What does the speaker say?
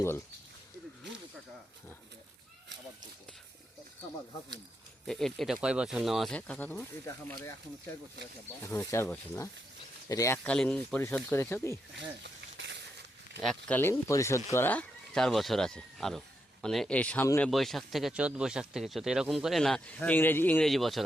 বল। এটা কয় বছর নেওয়া আছে কাকা তোমার? এটা আমার এখন 4 বছর আছে আব্বা। এখন 4 বছর না? এটা এককালীন পরিশোধ করেছো কি? হ্যাঁ। এককালীন পরিশোধ করা 4 বছর আছে আরও, মানে এই সামনে বৈশাখ থেকে চৈত, বৈশাখ থেকে চৈত এরকম করে না ইংরেজি বছর?